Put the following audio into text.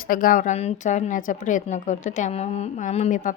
गावरान चारण्याचा प्रयत्न करतो. त्यामुळे मम्मी पप्पा.